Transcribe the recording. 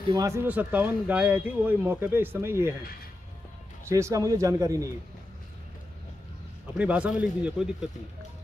कि वहाँ से जो 57 गाय आई थी वो मौके पे इस समय ये है। शेष का मुझे जानकारी नहीं है। अपनी भाषा में लिख दीजिए, कोई दिक्कत नहीं।